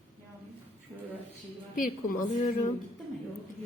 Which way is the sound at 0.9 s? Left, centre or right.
Centre.